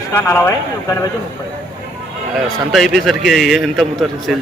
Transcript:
40, గణపతి 30. సంత అయిపోయేసరికి ఎంత అమ్ముతారు సేల్?